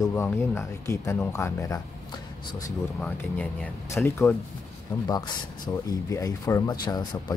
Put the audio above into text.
Luwang yung nakikita ng camera. So siguro mga ganyan yan. Sa likod ng box, so AVI format siya. So pag